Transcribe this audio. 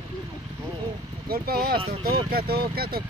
Colpa vostra, toca, toca, toca.